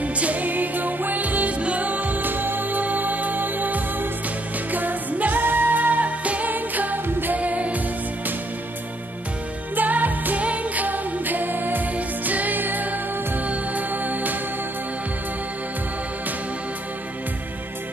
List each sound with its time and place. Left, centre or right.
0.0 s music: right
9.8 s music: right